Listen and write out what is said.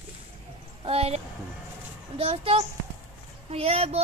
और दोस्तों ये।